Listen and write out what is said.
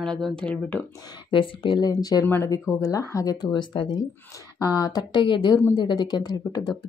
ಮಾಡೋದು ಅಂತ ಹೇಳ್ಬಿಟ್ಟು ರೆಸಿಪಿ ಎಲ್ಲ ಏನು ಶೇರ್ ಮಾಡೋದಕ್ಕೆ ಹೋಗಲ್ಲ, ಹಾಗೆ ತೋರಿಸ್ತಾ ಇದ್ದೀನಿ. ತಟ್ಟೆಗೆ ದೇವ್ರ ಮುಂದೆ ಇಡೋದಕ್ಕೆ ಅಂತ ಹೇಳ್ಬಿಟ್ಟು ದಪ್ಪ.